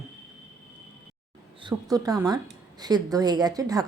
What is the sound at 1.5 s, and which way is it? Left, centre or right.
Speech, centre.